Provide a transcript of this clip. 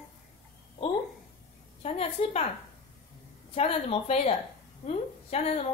哦，小鸟翅膀，小鸟怎么飞的？嗯，小鸟怎么？